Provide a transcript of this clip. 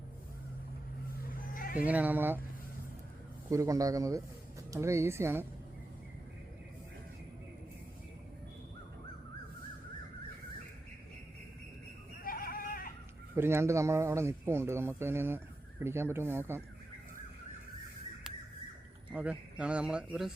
ഇങ്ങനെയാണ് നമ്മൾ കുരുക്കുണ്ടാക്കുന്നത്. വളരെ ഈസിയാണ്. ഒരു ഞണ്ട് നമ്മൾ അവിടെ നിൽപ്പുണ്ട്. നമുക്ക് അതിനെ ഒന്ന് പിടിക്കാൻ പറ്റുമെന്ന് നോക്കാം. ഓക്കെ, ഇതാണ് നമ്മളെ ഒരു.